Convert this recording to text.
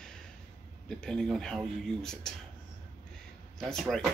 depending on how you use it. That's right.